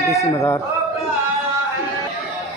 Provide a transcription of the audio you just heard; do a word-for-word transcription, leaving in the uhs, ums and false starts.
मज़ार।